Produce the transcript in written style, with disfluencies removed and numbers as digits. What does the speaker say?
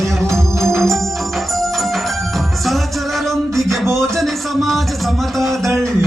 ಸಹಚರರೊಂದಿಗೆ ಭೋಜನೆ ಸಮಾಜ ಸಮತಾದಳ್ಳಿ.